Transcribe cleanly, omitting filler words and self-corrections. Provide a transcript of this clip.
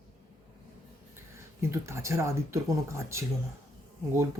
কিন্তু তাছাড়া আদিত্যর কোনো কাজ ছিল না। গোল।